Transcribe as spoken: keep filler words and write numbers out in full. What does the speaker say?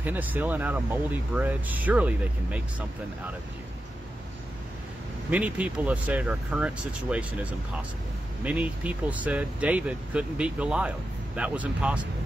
Penicillin out of moldy bread, surely they can make something out of you. Many people have said our current situation is impossible. Many people said David couldn't beat Goliath. That was impossible.